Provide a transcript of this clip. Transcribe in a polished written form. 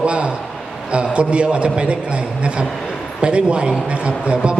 ว่า คนเดียวอาจจะไปได้ไกลนะครับ ไปได้ไวนะครับ แต่ว่า